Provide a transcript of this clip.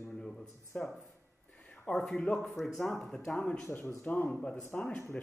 Renewables itself. Or if you look, for example, the damage that was done by the Spanish political